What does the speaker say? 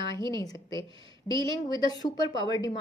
ही नहीं सकते। Dealing with the super power.